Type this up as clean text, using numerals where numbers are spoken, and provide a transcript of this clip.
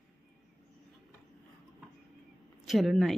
ଚଲୋ ନାଇଁ।